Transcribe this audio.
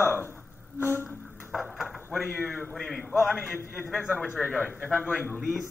What do you mean? Well, I mean, it depends on which way you're going. If I'm going least